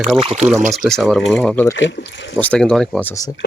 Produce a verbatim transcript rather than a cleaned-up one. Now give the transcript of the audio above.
দেখাবো কতগুলো মাছ পেয়েছে। আবার বললাম আপনাদেরকে, বস্তায় কিন্তু অনেক মাছ আছে।